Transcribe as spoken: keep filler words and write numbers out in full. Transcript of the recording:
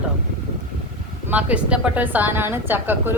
കേട്ടോ. ഉമ്മാക്ക് ഇഷ്ടപ്പെട്ട ഒരു സാധനമാണ് ചക്കക്കുരു.